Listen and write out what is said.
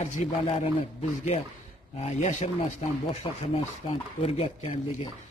Tajribalarini bizga yashirmasdan, boshqa qilmasdan o'rgatganligi.